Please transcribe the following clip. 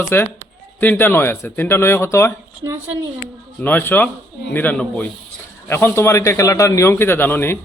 আছে? তিনটা নয় আছে। তিনটা নয় কত হয়? 999। 999। এখন তোমার এটা খেলাটার নিয়ম কিটা জানো নি?